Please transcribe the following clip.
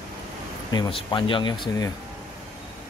Ini masih panjang ya sini ya.